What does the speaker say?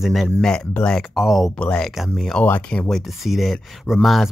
In that matte black, all black. I mean, oh, I can't wait to see that. Reminds